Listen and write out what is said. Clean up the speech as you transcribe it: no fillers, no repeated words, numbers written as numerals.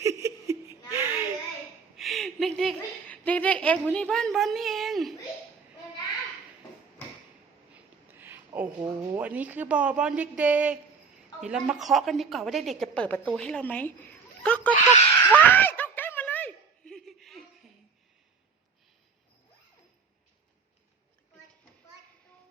เด็กๆเด็กๆแอบอยู่ในบ้านบอลนี่เอง โอ้โห อันนี้คือบ่อบอลเด็กๆ เดี๋ยวเรามาเคาะกันดีกว่าว่าเด็กๆจะเปิดประตูให้เราไหม ก็ก็ก็ว้ายตกใจหมาเลย